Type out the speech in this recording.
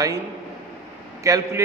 Calculate.